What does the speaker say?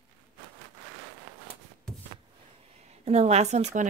And then the last one's going